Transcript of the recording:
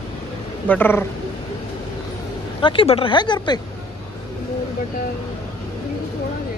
Butter राखी, butter है घर पे? अमूल बटर बिल्कुल थोड़ा।